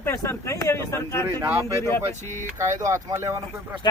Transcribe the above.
Sir, કઈ એવી સરકાર છે કે મંજૂરી ના આપે તો મંજૂરી આપે? પછી કાયદો હાથમાં લેવાનો કોઈ પ્રશ્ન.